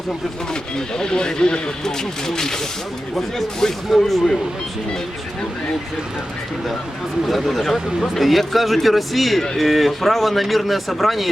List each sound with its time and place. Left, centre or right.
0.9 s speech: centre
7.3 s a man's voice: centre